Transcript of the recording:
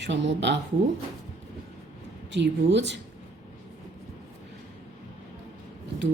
সমবাহু ত্রিভুজ।